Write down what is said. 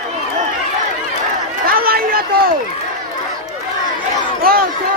Tawa ia to. Oto.